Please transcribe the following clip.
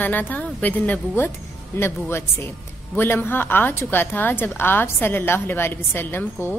जाना था, विद नबूवत, नबूवत से। वो लम्हा आ चुका था जब आप सल्लल्लाहु अलैहि वसल्लम को।